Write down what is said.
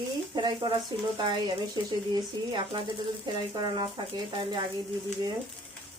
Fry করা ছিল তাই আমি শেষে দিয়েছি। আপনাদের যদি ফ্রাই করা না থাকে তাহলে আগে দিয়ে দিবেন।